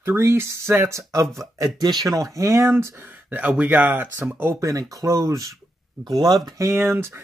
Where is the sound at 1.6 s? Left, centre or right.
Right.